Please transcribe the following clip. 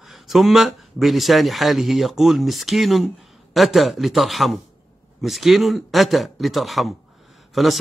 ثم بلسان حاله يقول: مسكين أتى لترحمه، مسكين أتى لترحمه. فنسأل.